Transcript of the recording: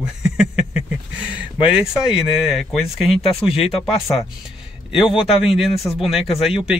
Mas é isso aí, né? É coisas que a gente tá sujeito a passar. Eu vou estar vendendo essas bonecas aí. Eu peguei.